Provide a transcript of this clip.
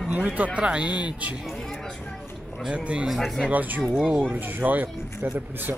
Muito atraente, né? Tem negócio de ouro, de joia, pedra preciosa.